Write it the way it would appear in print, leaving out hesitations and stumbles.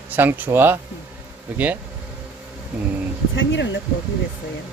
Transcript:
상추와 여기에 참기름 넣고 비볐어요.